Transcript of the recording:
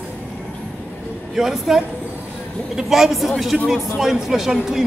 You understand? The Bible says we shouldn't eat swine flesh unclean.